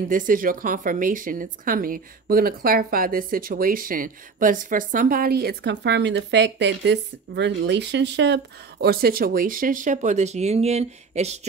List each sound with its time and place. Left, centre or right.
0.1 s a woman's voice: right